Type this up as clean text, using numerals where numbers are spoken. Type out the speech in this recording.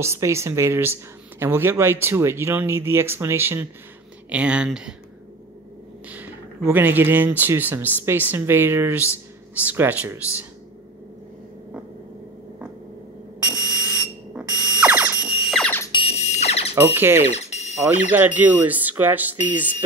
Space Invaders, and we'll get right to it. You don't need the explanation, and we're going to get into some Space Invaders scratchers. Okay, all you got to do is scratch these.